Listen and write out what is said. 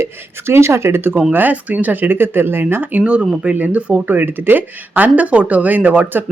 Screenshot எடுத்துக்கோங்க. Screenshot எடுக்க தெரிலன்னா இன்னொரு மொபைல்லேருந்து ஃபோட்டோ எடுத்துகிட்டு அந்த ஃபோட்டோவை இந்த வாட்ஸ்அப்